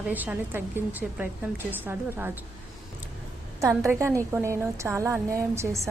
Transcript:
ఆవేశాన్ని తగ్గించే ప్రయత్నం చేస్తాడు రాజు. తండ్రిగా నీకు నేను చాలా అన్యాయం చేశాను.